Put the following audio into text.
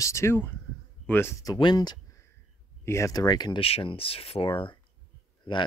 Too, with the wind, you have the right conditions for that.